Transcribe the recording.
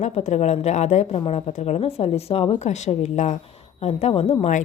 ಪತ್ರಗಳಂದರೆ ಆದಾಯ ಪ್ರಮಾಣ ಪತ್ರಗಳನ್ನು ಸಲ್ಲಿಸುವ ಅವಕಾಶವಿಲ್ಲ ಅಂತ ಒಂದು ಮಾಹಿತಿ.